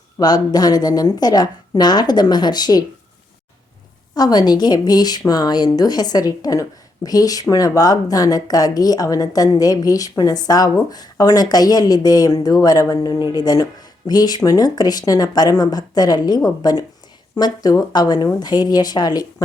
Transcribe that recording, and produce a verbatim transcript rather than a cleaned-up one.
ವಾಗ್ದಾನದ ನಂತರ ನಾರದ ಮಹರ್ಷಿ ಅವನಿಗೆ ಭೀಷ್ಮ ಎಂದು ಹೆಸರಿಟ್ಟನು. ಭೀಷ್ಮನ ವಾಗ್ದಾನಕ್ಕಾಗಿ ಅವನ ತಂದೆ ಭೀಷ್ಮನ ಸಾವು ಅವನ ಕೈಯಲ್ಲಿದೆ ಎಂದು ವರವನ್ನು ನೀಡಿದನು. ಭೀಷ್ಮನು ಕೃಷ್ಣನ ಪರಮ ಭಕ್ತರಲ್ಲಿ ಒಬ್ಬನು ಮತ್ತು ಅವನು ಧೈರ್ಯಶಾಲಿ.